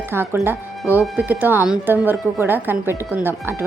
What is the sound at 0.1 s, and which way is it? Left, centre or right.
A woman's voice, centre.